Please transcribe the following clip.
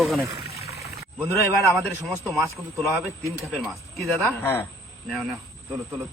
ওখানে। বন্ধুরা, এবার আমাদের সমস্ত মাছ কিন্তু তোলা হবে, 3 খাপের মাছ। কি দাদা? হ্যাঁ। নাও নাও, তোলো তোলো।